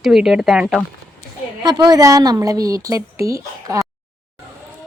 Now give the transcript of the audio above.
Video എടുത്താണ് കേട്ടോ. അപ്പോൾ ഇതാ നമ്മളെ വീട്ടിലെത്തി.